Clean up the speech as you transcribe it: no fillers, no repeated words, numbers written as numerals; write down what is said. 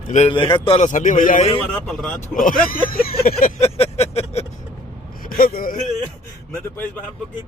Le dejaste toda la saliva ya ahí. Voy a guardar para el rato. ¿No te puedes bajar un poquito?